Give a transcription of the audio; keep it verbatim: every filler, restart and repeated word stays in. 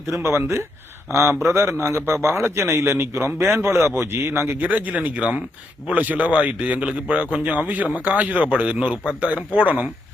திரும்ப வந்து, பிரதர், நாங்கள் இப்போ வாழைச்சேனையில் நிற்கிறோம், வேன் பழுதா போச்சு, நாங்கள் கிரேஜில் நிற்கிறோம், இவ்வளோ செலவாயிட்டு எங்களுக்கு இப்போ கொஞ்சம் அவசரமாக காசு தேவைப்படுது, இன்னொரு பத்தாயிரம் போடணும்.